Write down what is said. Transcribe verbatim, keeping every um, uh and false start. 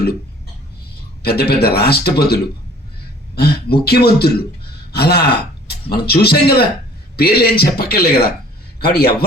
పెద్ద పెద్ద రాష్ట్రపతులు, ముఖ్యమంత్రులు, అలా మనం చూసాం కదా, పేర్లు ఏం చెప్పక్కర్లే కదా. కాబట్టి ఎవరు.